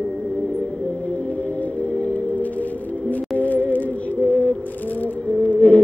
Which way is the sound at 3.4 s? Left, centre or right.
Left.